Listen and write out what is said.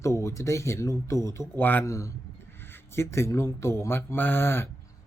ตู่จะได้เห็นลุงตู่ทุกวัน คิดถึงลุงตู่มากๆ